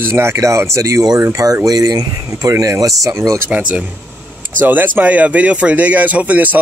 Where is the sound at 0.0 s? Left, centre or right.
Right.